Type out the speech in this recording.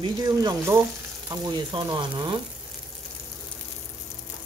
미디움 정도 한국인 선호하는.